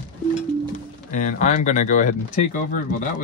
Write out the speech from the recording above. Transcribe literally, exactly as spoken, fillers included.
And I'm gonna go ahead and take over. Well, that was